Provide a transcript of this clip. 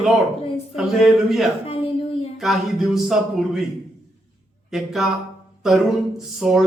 Lord. Praise the hallelujah. Hallelujah. काही दिवसापूर्वी एका तरुण.